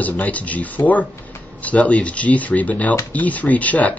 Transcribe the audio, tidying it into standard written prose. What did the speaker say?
Of knight to g4, so that leaves g3, but now e3 check.